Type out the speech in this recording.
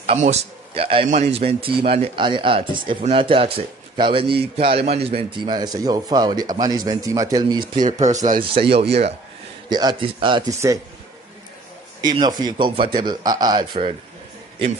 I must, I management team and the artist, if we not talk, say, because when you call the management team and I say, yo, forward, the management team, I tell me his personally, say, yo, here, the artist say, him not feel comfortable at Hartford. Him